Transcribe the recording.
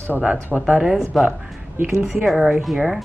So that's what that is, but you can see it right here.